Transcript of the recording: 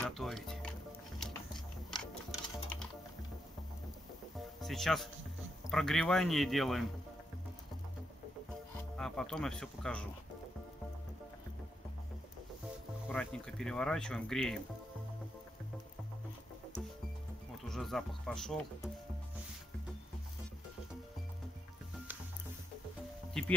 Готовить. Сейчас прогревание делаем, а потом я все покажу. Аккуратненько переворачиваем, греем. Вот уже запах пошел. Теперь